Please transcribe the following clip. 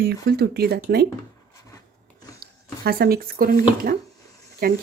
बिलकुल तुटली जात नाही. असा मिक्स करून घेतला की आणखी.